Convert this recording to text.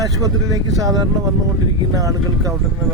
ആശുപത്രിയിലേക്ക് സാധാരണ വന്നുകൊണ്ടിരിക്കുന്ന ആളുകൾക്ക് അവിടെ നിന്ന്.